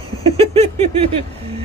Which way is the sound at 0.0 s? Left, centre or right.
Right.